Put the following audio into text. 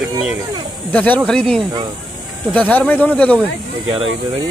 10,000 में खरीदी है। हाँ। तो 10,000 में ही दोनों दे दोगे? 11 ही दे देंगे।